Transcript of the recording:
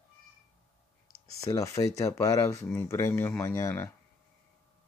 Sé la fecha para mi premio es mañana.